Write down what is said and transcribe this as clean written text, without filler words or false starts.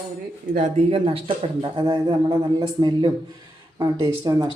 ഒരു ഇതധികം നഷ്ടപ്പെടണ്ട, അതായത് നമ്മളെ നല്ല സ്മെല്ലും ടേസ്റ്റും.